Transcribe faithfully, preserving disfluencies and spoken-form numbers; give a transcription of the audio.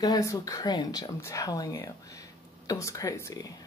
You guys will cringe, I'm telling you. It was crazy.